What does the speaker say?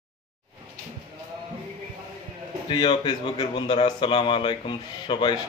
প্রিয় ফেসবুকের বন্ধুরা, আসসালামু আলাইকুম। সবাই।